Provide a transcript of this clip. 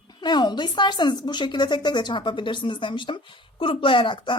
Ne oldu? İsterseniz bu şekilde tek tek de çarpabilirsiniz demiştim. Gruplayarak da.